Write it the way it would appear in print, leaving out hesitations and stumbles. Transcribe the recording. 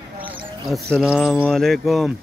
السلام علیکم۔